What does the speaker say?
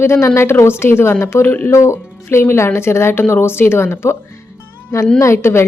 ഇത് നന്നായിട്ട് റോസ്റ്റ് ചെയ്ത് വന്നപ്പോൾ, ഒരു ലോ ഫ്ലെയിമിലാണ് ചെറുതായിട്ടൊന്ന് റോസ്റ്റ് ചെയ്ത് വന്നപ്പോൾ നന്നായിട്ട്